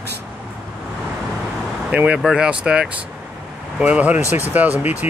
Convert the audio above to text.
And we have birdhouse stacks. We have 160,000 BTU.